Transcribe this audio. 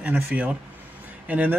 in a field. And in